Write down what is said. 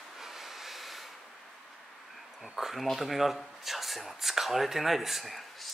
この車止めがある車線は使われてないですね。